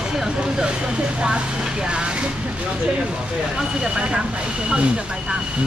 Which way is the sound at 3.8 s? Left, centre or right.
Centre.